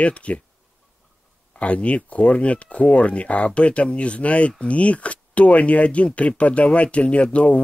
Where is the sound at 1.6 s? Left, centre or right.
Left.